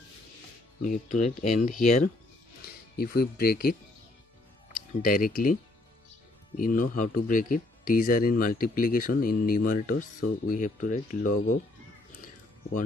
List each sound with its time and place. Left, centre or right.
0.8 s speech: left
5.0 s speech: left